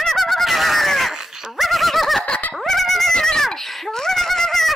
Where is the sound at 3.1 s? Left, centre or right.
Centre.